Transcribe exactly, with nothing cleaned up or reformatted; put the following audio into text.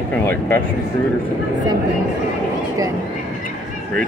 Kind of like passion fruit or something. Something. Good.